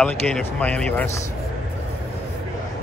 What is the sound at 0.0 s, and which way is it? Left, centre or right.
Speech, centre.